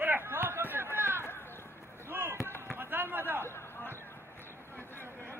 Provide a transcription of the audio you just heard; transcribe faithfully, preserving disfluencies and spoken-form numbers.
مزال مزال.